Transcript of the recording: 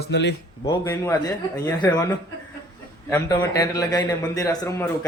Personally બહુ ગમ્યું આજે અહીંયા રહેવાનું. એમ તો અમે ટેન્ટ લગાવીને મંદિર આશ્રમમાં રોકાય.